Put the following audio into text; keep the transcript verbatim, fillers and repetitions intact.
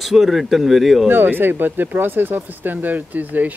Were written very early. No, I say, but the process of standardization.